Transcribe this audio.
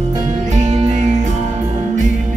Lean me on.